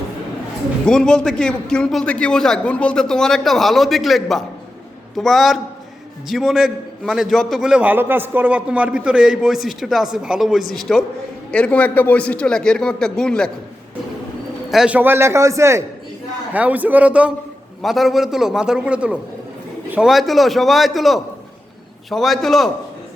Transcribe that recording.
গুণ বলতে কি, গুণ বলতে কি বোঝায়? গুণ বলতে তোমার একটা ভালো দিক লিখবা। তোমার জীবনে মানে যতগুলো ভালো কাজ করবা, তোমার ভিতরে এই বৈশিষ্ট্যটা আছে, ভালো বৈশিষ্ট্য, এরকম একটা বৈশিষ্ট্য লেখো, এরকম একটা গুণ লেখো। হ্যাঁ, সবাই লেখা হয়েছে? হ্যাঁ, উঁচু করো তো, মাথার উপরে তুলো, মাথার উপরে তুলো, সবাই তুলো, সবাই তুলো, সবাই তুলো।